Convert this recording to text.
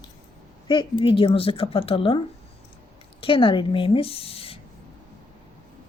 Ve videomuzu kapatalım. Kenar ilmeğimiz.